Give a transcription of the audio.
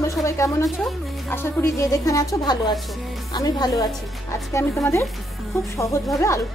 তোমরা সবাই কেমন আছো? আশা করি যে যেখানে আছো ভালো আছো। আমি ভালো আছি। আজকে আমি তোমাদের খুব সহজভাবে আলুর